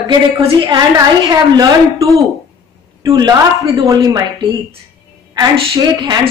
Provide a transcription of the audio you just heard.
اگے دیکھو جی، "And I have learned too to laugh with only my teeth and shake hands."